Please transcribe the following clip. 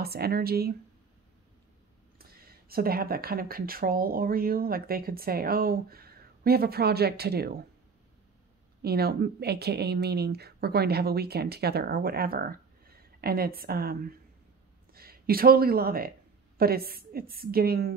Energy. So they have that kind of control over you. Like they could say, oh, we have a project to do, you know, AKA meaning we're going to have a weekend together or whatever. And it's, you totally love it, but it's getting